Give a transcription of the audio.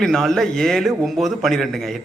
4 7 9 12ங்க.